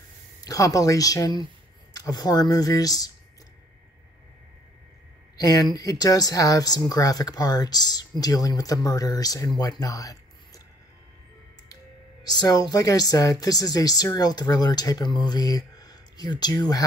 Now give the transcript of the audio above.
Compilation of horror movies. And it does have some graphic parts dealing with the murders and whatnot. So, like I said, this is a serial thriller type of movie. You do